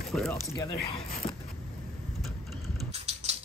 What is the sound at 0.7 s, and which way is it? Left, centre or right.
Speech, centre.